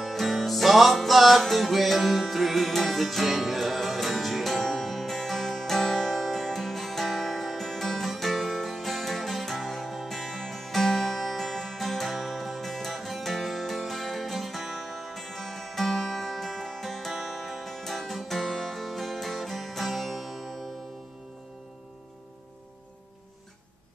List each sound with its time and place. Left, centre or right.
0.0 s music: centre